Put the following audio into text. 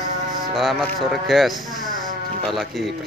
Selamat sore guys, jumpa lagi.